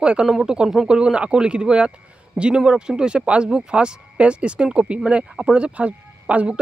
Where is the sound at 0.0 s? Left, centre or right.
Centre.